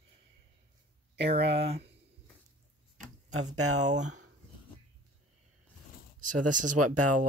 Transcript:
era of Belle. So this is what Belle